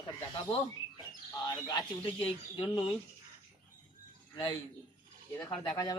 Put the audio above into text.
দেখাবো। আর গাছে উঠেছি এই জন্যই, এই এ দেখা যাবে।